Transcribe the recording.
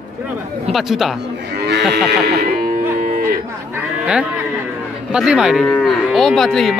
4 juta. 45 ini. Oh, 45.